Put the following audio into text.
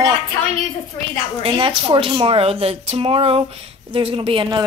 Not telling you the three that were in the claw And that's for machine. tomorrow. Tomorrow there's going to be another.